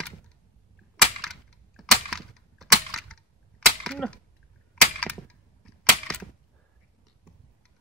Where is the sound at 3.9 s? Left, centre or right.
Centre.